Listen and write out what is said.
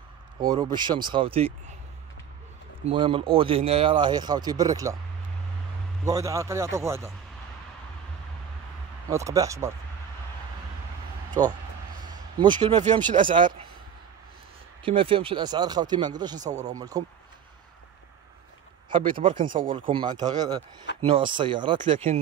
غروب الشمس خاوتي. المهم الاودي هنايا راهي خاوتي بالركله، قعد عاقل يعطوك وحده، ما تقبحش برك. شوف المشكل ما فيهمش الأسعار، كي ما فيهمش الأسعار خاوتي ما نقدرش نصورهم لكم. حبيت برك نصور لكم معناتها غير نوع السيارات، لكن.